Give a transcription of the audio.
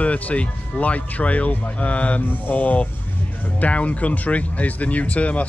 30 light trail, or Downcountry is the new term I